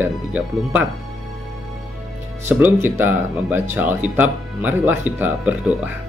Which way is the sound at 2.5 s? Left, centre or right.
Centre.